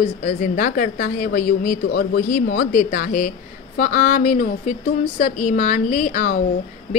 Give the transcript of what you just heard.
ज़िंदा करता है, व युमीतु, और वही मौत देता है। फ़आमिनु, फिर तुम सब ईमान ले आओ।